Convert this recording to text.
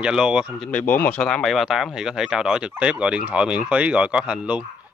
Zalo qua 0974 168 738 thì có thể trao đổi trực tiếp, gọi điện thoại miễn phí, gọi có hình luôn.